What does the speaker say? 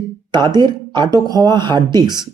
তাদের আটক হওয়া হার্ড ডিস্ক।